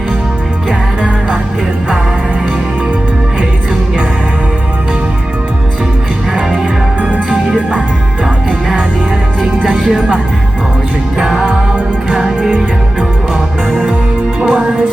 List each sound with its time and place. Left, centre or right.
7.0 s music: right
9.6 s music: right
11.2 s music: centre
13.7 s music: right